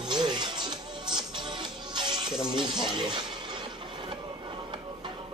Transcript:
Get a move on you.